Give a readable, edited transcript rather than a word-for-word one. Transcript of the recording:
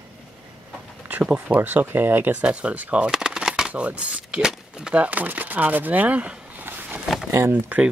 Triple Force, okay, I guess that's what it's called. So let's get that one out of there. And